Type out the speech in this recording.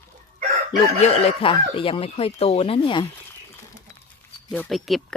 ลูกเยอะเลยค่ะ แต่ยังไม่ค่อยโตนะเนี่ย เดี๋ยวไปเก็บ